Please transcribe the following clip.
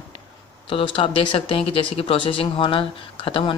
तो दोस्तों आप देख सकते हैं कि जैसे कि प्रोसेसिंग होना ख़त्म होने।